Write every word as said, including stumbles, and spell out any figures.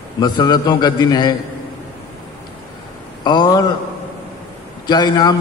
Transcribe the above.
मसर्रतों का दिन है। और क्या इनाम।